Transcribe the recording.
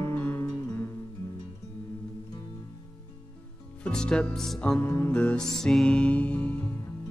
Footsteps on the sea.